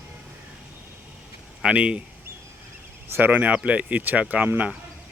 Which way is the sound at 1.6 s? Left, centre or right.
Centre.